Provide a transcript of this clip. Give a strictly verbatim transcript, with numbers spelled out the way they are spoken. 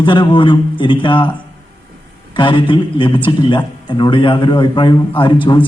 സൂചന പോലും എനിക്ക് ആ കാര്യത്തിൽ ലഭിച്ചിട്ടില്ല. എന്നോട് യാതൊരു അഭിപ്രായവും ആരും ചോദിച്ചിട്ടില്ല.